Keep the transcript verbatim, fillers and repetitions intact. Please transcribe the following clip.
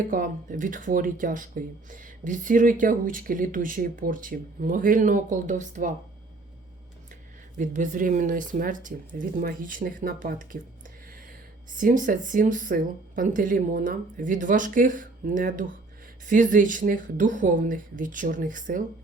Від хворі тяжкої, від сірої тягучки літучої порчі, могильного колдовства, від безвременної смерті, від магічних нападків. сімдесят сім сил Пантелеймона від важких недуг, фізичних, духовних, від чорних сил.